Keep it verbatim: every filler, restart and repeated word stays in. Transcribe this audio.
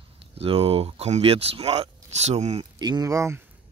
So, kommen wir jetzt mal zum Ingwer.